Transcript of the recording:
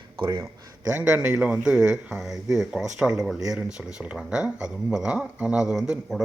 குறையும். தேங்காய் எண்ணெயில் வந்து இது கொலஸ்ட்ரால் லெவல் ஏறுன்னு சொல்லி சொல்கிறாங்க. அது உண்மை தான். ஆனால் அது வந்து உடல்.